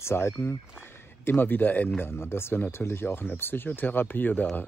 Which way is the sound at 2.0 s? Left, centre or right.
Left.